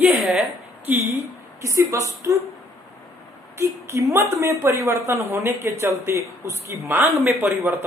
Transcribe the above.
ये है कि किसी वस्तु की कीमत में परिवर्तन होने के चलते उसकी मांग में परिवर्तन।